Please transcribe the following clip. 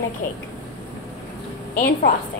Cake and frosting.